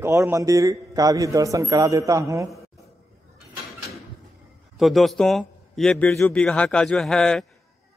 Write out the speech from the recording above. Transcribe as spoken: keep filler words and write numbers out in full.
और मंदिर का भी दर्शन करा देता हूँ। तो दोस्तों ये बिरजू बिगहा का जो है।